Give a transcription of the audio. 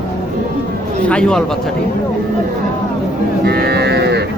শাহিওয়াল বাচ্চাটি।